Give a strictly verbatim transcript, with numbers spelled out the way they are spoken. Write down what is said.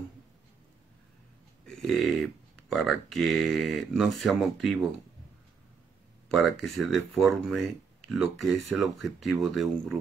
Eh, para que no sea motivo para que se deforme lo que es el objetivo de un grupo.